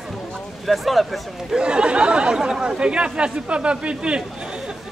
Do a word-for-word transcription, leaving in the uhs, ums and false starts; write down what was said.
Tu la sens la pression monter. Fais gaffe, la soupape va péter.